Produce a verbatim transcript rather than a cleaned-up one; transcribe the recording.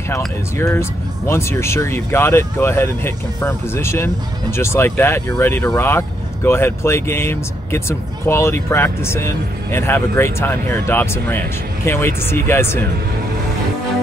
Account is yours. Once you're sure you've got it, go ahead and hit confirm position, and just like that, you're ready to rock. Go ahead, play games, get some quality practice in, and have a great time here at Dobson Ranch. Can't wait to see you guys soon.